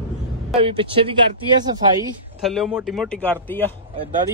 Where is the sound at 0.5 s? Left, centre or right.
Centre.